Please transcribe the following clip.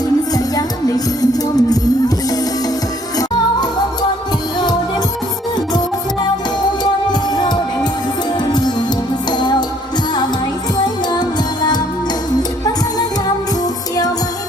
สยามได้ชื่นชมยินดี องค์กรแห่งเราได้ม่วนซื่นโฮแซวองค์กรแห่งเราได้ม่วนซื่นโฮแซวผ้าไหมสวยงามละล้ำวัฒนธรรมผูกเสี่ยวไหม